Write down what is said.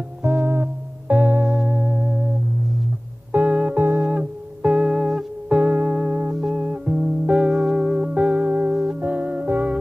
(no speech)